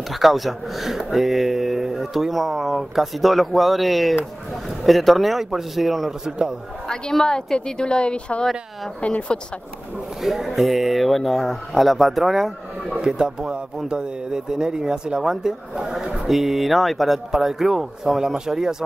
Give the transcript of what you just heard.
Otras causas. Estuvimos casi todos los jugadores este torneo y por eso se dieron los resultados. ¿A quién va este título de Villadora en el futsal? Bueno, a la patrona, que está a punto de tener y me hace el aguante. Y no, y para el club, somos la mayoría.